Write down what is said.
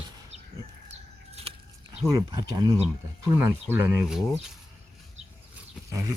흙을 밟지 않는 겁니다. 풀만 골라내고.